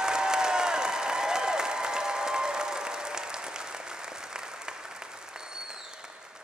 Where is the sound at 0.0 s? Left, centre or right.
Centre.